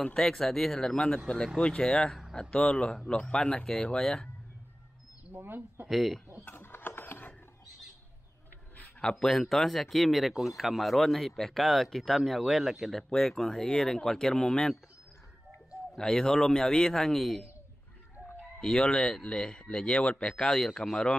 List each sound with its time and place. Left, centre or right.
0.0 s speech: centre
5.3 s speech: right
5.9 s speech: centre
6.4 s a sound: left
9.0 s speech: centre
13.2 s speech: centre
16.0 s speech: centre
18.6 s speech: centre